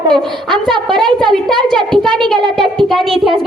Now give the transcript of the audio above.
आमचा पराईचा विठ्ठल ज्या ठिकाणी गेला त्या ठिकाणी इतिहास.